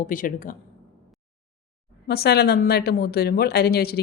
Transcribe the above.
മൂപ്പിച്ചെടുക്കാം. മസാല നന്നായിട്ട് മൂത്ത് വരുമ്പോൾ അരിഞ്ഞു വെച്ചിരിക്കുന്ന